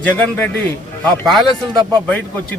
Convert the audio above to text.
జగన్ రెడ్డి ఆ ప్యాలెస్లు తప్ప బయటకు వచ్చి.